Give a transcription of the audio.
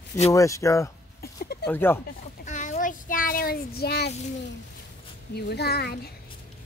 You wish, girl. Let's go. I wish that it was Jasmine. You wish God.